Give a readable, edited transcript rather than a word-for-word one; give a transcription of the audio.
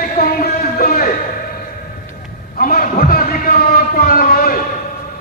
কংগ্ৰেছ দলে আমাৰ ভোটাধিকাৰৰ পৰা লৈ।